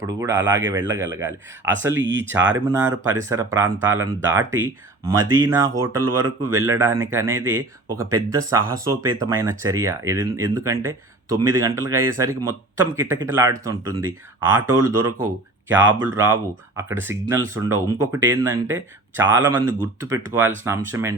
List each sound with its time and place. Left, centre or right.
0.1 s speech: centre
1.3 s speech: right
2.7 s speech: centre